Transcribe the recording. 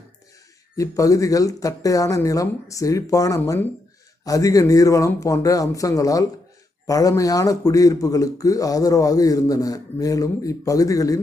இப்பகுதிகள் தட்டையான நிலம், செழிப்பான மண், அதிக நீர்வளம் போன்ற அம்சங்களால் பழமையான குடியிருப்புகளுக்கு ஆதரவாக இருந்தன. மேலும் இப்பகுதிகளின்.